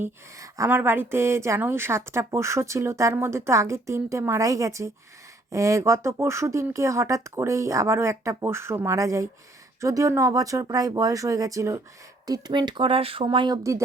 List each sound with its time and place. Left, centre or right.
0.0 s speech: centre